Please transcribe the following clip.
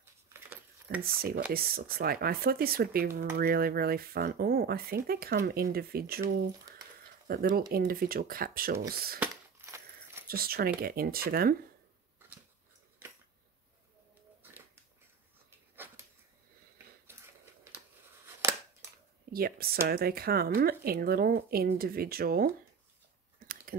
And see what this looks like. I thought this would be really, really fun. Oh, I think they come individual, like little individual capsules. Just trying to get into them. Yep, so they come in little individual. You can